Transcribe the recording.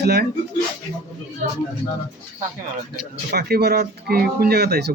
পাখিপাড়াত কি কোন জায়গাতে আইছো?